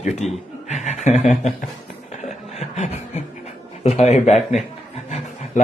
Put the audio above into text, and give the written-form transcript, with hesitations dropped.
อยู่ดี แล้วไอ้แบ็คเนี่ย